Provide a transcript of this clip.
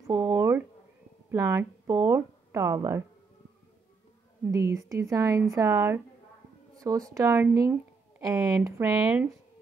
4 plant pot tower. These designs are so stunning, and friends,